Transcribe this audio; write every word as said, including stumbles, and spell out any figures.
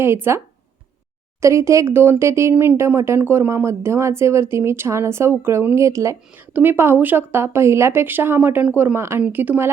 घ्यायचा. तर इथे एक दोन ते तीन मिनटं मटण कोरमा मध्यम आचेवरती मी छान असा उकळवून घेतलाय. तुम्ही पाहू शकता, पहिल्यापेक्षा हा मटण कोरमा आणखी तुम्हाला.